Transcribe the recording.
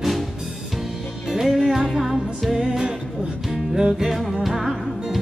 Lately I found myself looking around.